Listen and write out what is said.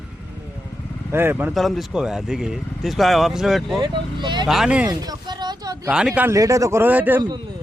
ఏ బండి తాళం తీసుకోవా, దిగి తీసుకో, ఆఫీస్లో పెట్టుకో. కానీ కానీ కానీ లేట్ అయితే ఒక రోజు అయితే.